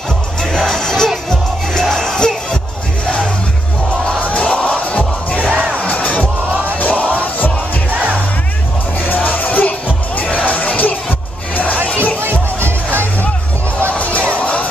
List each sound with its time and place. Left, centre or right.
0.4 s music: centre
4.2 s crowd: left
5.5 s crowd: right
5.8 s crowd: left
6.8 s music: left
9.0 s music: left
12.2 s music: right
13.9 s music: left